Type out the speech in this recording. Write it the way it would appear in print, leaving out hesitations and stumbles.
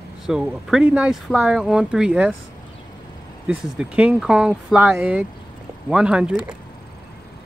So a pretty nice flyer on 3S. This is the King Kong Fly Egg 100.